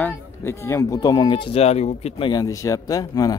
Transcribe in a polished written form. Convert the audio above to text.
Lekin bu tomongacha jalik bo'lib ketmagan deyishyapti. Mana.